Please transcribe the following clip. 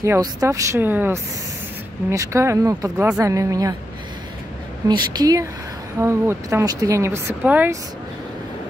Я уставшая, с мешка, ну, под глазами у меня мешки, вот, потому что я не высыпаюсь.